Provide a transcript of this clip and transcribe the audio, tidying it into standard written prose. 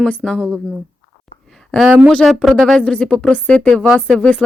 На головну. Може продавець, друзі, попросити вас вислати.